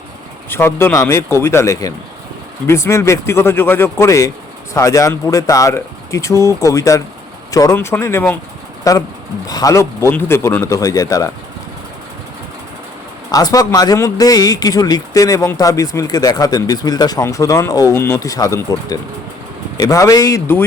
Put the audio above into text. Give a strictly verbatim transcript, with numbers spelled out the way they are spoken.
ছদ্মনামে কবিতা লেখেন। বিসমিল ব্যক্তিগত যোগাযোগ করে শাহজাহানপুরে তার কিছু কবিতার চরণ শোনেন এবং তার ভালো বন্ধুতে পরিণত হয়ে যায় তারা। আশফাক মাঝে মধ্যেই কিছু লিখতেন এবং তা বিসমিলকে দেখাতেন। বিসমিল তার সংশোধন ও উন্নতি সাধন করতেন। এভাবেই দুই।